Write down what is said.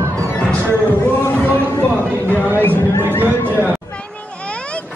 Make sure we're walking, guys. You're doing a good job. Finding eggs?